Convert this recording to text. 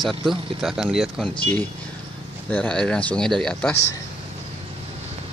Satu, kita akan lihat kondisi daerah aliran sungai dari atas.